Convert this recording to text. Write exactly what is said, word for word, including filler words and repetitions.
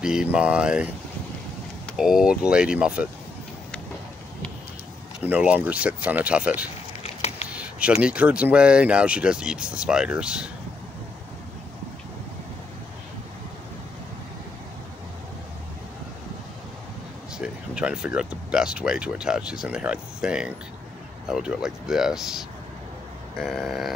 Be my old lady Muffet, who no longer sits on a tuffet. She doesn't eat curds and whey, now she just eats the spiders. Let's see, I'm trying to figure out the best way to attach these in the hair. I think I will do it like this. And